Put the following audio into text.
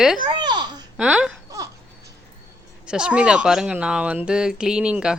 ஆ சஷ்மிதா பாருங்கள், நான் வந்து க்ளீனிங்காக.